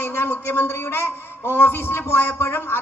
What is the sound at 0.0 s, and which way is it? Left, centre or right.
A man's voice, left.